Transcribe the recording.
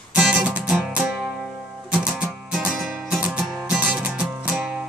(no speech)